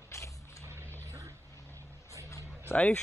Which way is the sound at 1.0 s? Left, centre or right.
Right.